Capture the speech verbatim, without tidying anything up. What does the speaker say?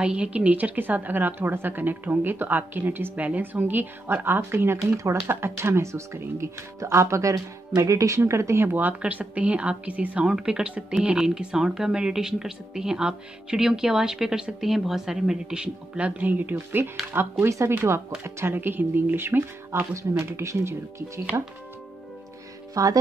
आई है कि नेचर के साथ अगर आप थोड़ा सा कनेक्ट होंगे तो आपकी एनर्जीज बैलेंस होंगी और आप कहीं ना कहीं थोड़ा सा अच्छा महसूस करेंगे। तो आप अगर मेडिटेशन करते हैं वो आप कर सकते हैं, आप किसी साउंड पे कर सकते हैं, रेन के साउंड पे आप मेडिटेशन कर सकते हैं, आप चिड़ियों की आवाज़ पे कर सकते हैं। बहुत सारे मेडिटेशन उपलब्ध हैं यूट्यूब पे, आप कोई सा भी जो आपको अच्छा लगे हिंदी इंग्लिश में, आप उसमें मेडिटेशन जरूर कीजिएगा। फादर।